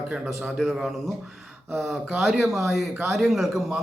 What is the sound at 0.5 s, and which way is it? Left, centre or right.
A man's voice, centre.